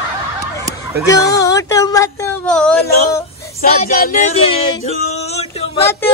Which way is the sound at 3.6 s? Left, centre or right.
Left.